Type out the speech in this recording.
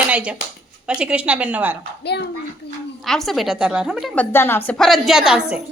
આવી જાઓ. પછી કૃષ્ણાબેનનો વારો આવશે બેટા, તાર વારો. હા બેટા, બધાનો આવશે, ફરજિયાત આવશે.